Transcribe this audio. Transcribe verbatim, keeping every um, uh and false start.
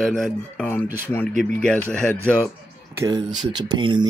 I um, just wanted to give you guys a heads up because it's a pain in the